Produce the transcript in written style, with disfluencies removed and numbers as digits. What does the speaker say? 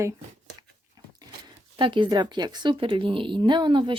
Takie zdrapki jak super linie i neonowe.